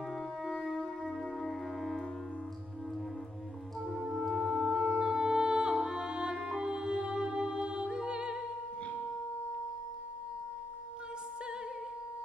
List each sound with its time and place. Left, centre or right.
0.1 s music: centre
0.7 s music: centre
4.1 s music: centre
4.7 s music: right